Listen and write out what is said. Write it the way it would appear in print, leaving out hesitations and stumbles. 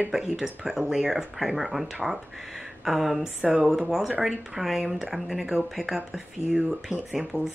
But he just put a layer of primer on top. So the walls are already primed. I'm gonna go pick up a few paint samples.